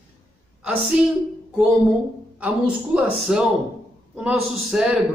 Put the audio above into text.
Assim como a musculação, o nosso cérebro